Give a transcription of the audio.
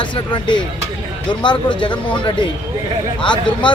చేసినటువంటి దుర్మార్గుడు జగన్మోహన్ రెడ్డి. ఆ.